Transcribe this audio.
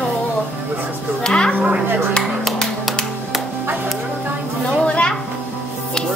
Nora.